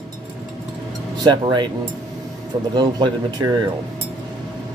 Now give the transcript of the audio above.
Separating from the gold-plated material.